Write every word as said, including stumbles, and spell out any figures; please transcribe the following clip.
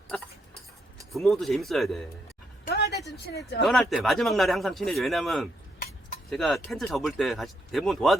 부모도 재밌어야 돼. 떠날 때 좀 친했죠. 떠날 때 마지막 날에 항상 친해져. 왜냐면 제가 텐트 접을 때 같이 대부분 도와.